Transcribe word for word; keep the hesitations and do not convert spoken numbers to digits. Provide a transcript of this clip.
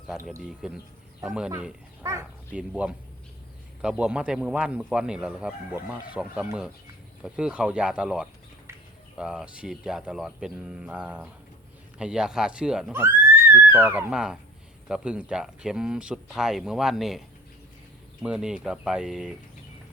อาการก็ดีขึ้นแล้วเมื่อนี้อ่าตีนบวม ก็บวมมาแต่มือว่านมือก่อนนี่แหละครับ บวมมาสองสามมือก็คือเข้ายาตลอด อาฉีดยาตลอดเป็นอ่า ให้ยาฆ่าเชื้อนะครับติดต่อกันมาก็เพิ่งจะเข็มสุดท้ายเมื่อวานนี้ เมื่อนี้ก็ไป